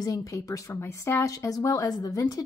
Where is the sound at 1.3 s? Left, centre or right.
Left.